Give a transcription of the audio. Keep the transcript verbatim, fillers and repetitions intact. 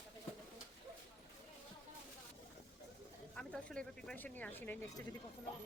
আমি তো আসলে এবার প্রিপারেশন নিয়ে আসি নাই, নেক্সটে যদি কখনো।